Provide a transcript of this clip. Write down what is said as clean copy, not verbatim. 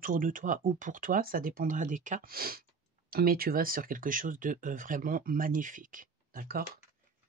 Autour de toi ou pour toi, ça dépendra des cas. Mais tu vas sur quelque chose de vraiment magnifique, d'accord?